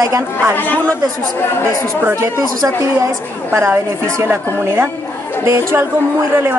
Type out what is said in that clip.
Traigan algunos de sus proyectos y sus actividades para beneficio de la comunidad. De hecho, algo muy relevante.